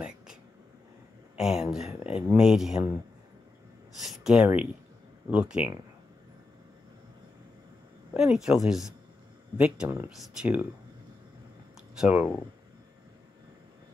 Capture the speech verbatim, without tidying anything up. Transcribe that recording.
And it made him scary looking. And he killed his victims too. So.